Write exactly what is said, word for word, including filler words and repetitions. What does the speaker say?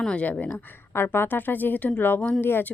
যাবে না। আর পাতাটা যেহেতু লবণ দিয়ে আছে।